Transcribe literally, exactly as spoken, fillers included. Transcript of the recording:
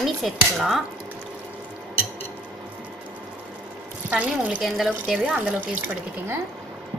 தண்ணி சேர்த்துக்கலாம். தண்ணி உங்களுக்கு எந்த அளவுக்கு தேவையோ அந்த அளவுக்கு யூஸ் படுத்திக்கோங்க.